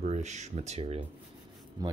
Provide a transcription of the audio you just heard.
Rubberish material.